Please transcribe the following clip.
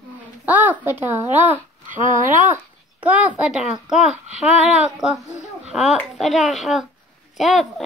را فتحة را، حا را، قاف فتحة قا، حا را قا، حاء فتحة حا، كاف.